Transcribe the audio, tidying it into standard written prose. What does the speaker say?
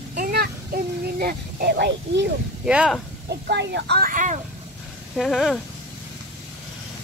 And not in the it right you. Yeah. It got it all out. Uh-huh.